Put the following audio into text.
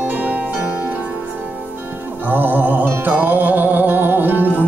А там.